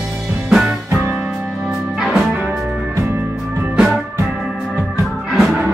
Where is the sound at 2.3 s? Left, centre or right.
Centre.